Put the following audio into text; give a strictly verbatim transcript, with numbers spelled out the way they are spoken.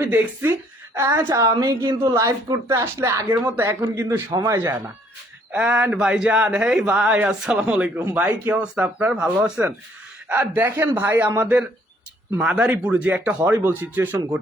দেখছি। আচ্ছা, আমি কিন্তু লাইভ করতে আসলে আগের মতো এখন কিন্তু সময় যায় না। অ্যান্ড ভাইজান, হেই ভাই, আসসালামু আলাইকুম ভাই, কি অবস্থা আপনার, ভালো আছেন? আর দেখেন ভাই, আমাদের মাদারীপুরে যে একটা হরিবল সিচুয়েশন ঘটে।